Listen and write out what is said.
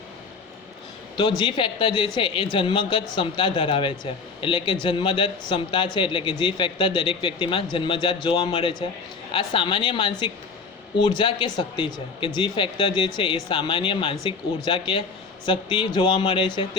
તો જી ફેક્ટર જે છે એ જન્મગત ક્ષમતા ધરાવે છે, એટલે કે જન્મદત્ત ક્ષમતા છે, એટલે કે જી ફેક્ટર દરેક વ્યક્તિમાં જન્મજાત જોવા મળે છે. આ સામાન્ય માનસિક ઉર્જા કે શક્તિ છે, કે જી ફેક્ટર જે છે એ સામાન્ય માનસિક ઉર્જા કે શક્તિ જોવા મળે છે.